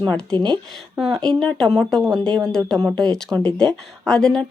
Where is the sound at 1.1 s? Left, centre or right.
Centre.